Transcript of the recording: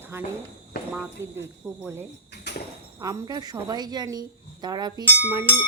থানে মাকে দেখব বলে। আমরা সবাই জানি তারাপীঠ মানেই।